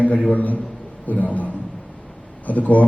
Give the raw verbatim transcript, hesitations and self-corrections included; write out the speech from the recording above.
കഴിവുള്ള ഒരാളാണ്. അത്.